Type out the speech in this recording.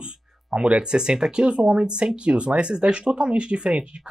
Uma mulher de 60 quilos, um homem de 100 quilos, uma necessidade totalmente diferente de